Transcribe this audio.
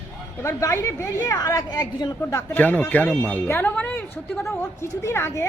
এবার বাইরে বেরিয়ে আর এক দুজন করে ডাক্তার। কেন মারলো? কেন মানে সত্যি কথা, ওর কিছুদিন আগে।